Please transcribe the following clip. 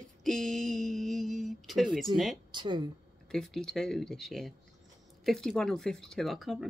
52, isn't it? 52. 52 this year. 51 or 52, I can't remember.